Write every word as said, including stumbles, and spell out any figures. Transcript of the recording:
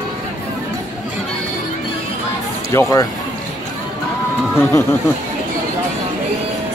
Joker.